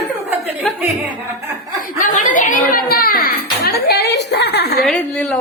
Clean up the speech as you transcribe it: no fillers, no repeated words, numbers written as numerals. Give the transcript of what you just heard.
ನಾ ಹೊಡೆದ್ ಹೇಳಿಲ್ಲ ಮತ್ತ. ಹೊಡೆದ್ ಹೇಳಿಲ್ಲ. ಹೇಳಿದ್ಲಿಲ್ಲ.